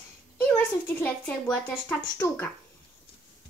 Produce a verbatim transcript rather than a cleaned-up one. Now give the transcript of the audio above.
I właśnie w tych lekcjach była też ta pszczółka.